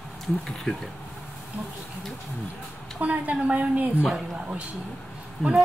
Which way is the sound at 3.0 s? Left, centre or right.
Right.